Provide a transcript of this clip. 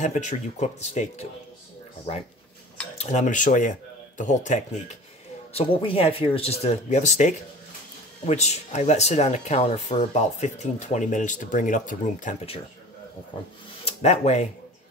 Temperature you cook the steak to, all right? And I'm going to show you the whole technique. So what we have here is we have a steak, which I let sit on the counter for about 15-20 minutes to bring it up to room temperature. Okay. That way,